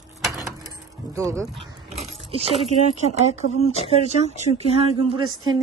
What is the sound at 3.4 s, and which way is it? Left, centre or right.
Speech, left.